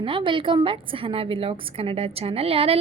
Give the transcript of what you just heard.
Welcome back Sahana vlogs Kannada channel. ಯಾರೆಲ್ಲ